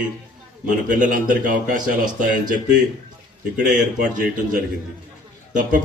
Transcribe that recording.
మన పిల్లలందరికీ అవకాశాలు వస్తాయని చెప్పి ఇక్కడే ఏర్పాటు చేయటం జరిగింది. తప్పకుండా.